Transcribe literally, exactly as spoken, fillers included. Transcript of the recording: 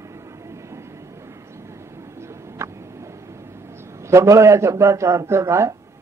सगळं या शब्दाचा अर्थ काय?